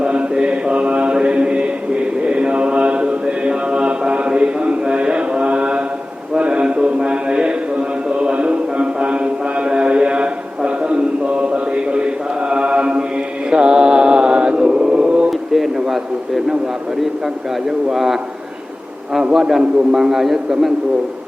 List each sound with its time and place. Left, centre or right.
0.0 s mantra: right
6.3 s a sound: right
13.5 s mantra: right
15.3 s a man's voice: centre
17.7 s a man's voice: centre
19.3 s a man's voice: centre